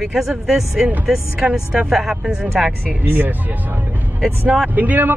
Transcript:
Because of this kind of stuff that happens in taxis. Yes, ate. It's not. Hindi naman.